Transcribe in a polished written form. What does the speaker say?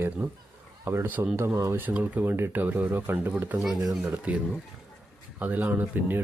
അവരുടെ സ്വന്തം ആവശ്യങ്ങൾക്ക് വേണ്ടിയിട്ട് അവരോരോ കണ്ടുപിടുത്തങ്ങൾ ഇങ്ങനെ നടത്തിയിരുന്നു. അതിലാണ് പിന്നീട്.